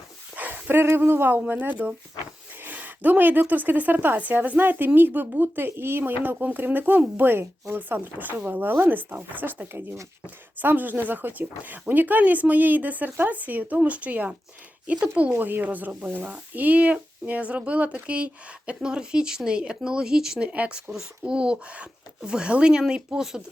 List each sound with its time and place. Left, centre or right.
0.3 s speech: right
15.3 s speech: right; by 20.5 s centre
20.5 s speech: right